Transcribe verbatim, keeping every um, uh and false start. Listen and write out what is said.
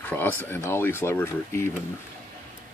Across, and all these levers were even.